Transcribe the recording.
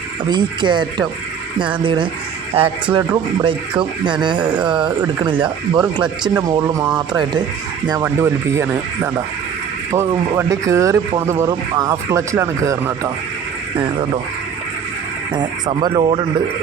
അപ്പോൾ ഈ കയറ്റം ഞാൻ എന്ത് ചെയ്യണേ, ആക്സിലേറ്ററും ബ്രേക്കും ഞാൻ എടുക്കണില്ല. വെറും ക്ലച്ചിന്റെ മുകളിൽ മാത്രമായിട്ട് ഞാൻ വണ്ടി വലിപ്പിക്കുകയാണ്. ഇതാണ്ട, ഇപ്പോൾ വണ്ടി കയറി പോണത് വെറും ഹാഫ് ക്ലച്ചിലാണ് കയറുന്നത് കേട്ടോ. അതുകൊണ്ടോ സംഭവം ലോഡുണ്ട്.